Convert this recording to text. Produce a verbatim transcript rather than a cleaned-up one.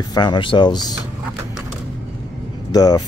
Found ourselves the